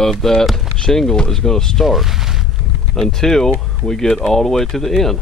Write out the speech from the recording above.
Of that shingle is going to start until we get all the way to the end.